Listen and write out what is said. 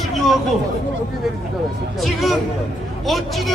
중요하고 지금 어찌.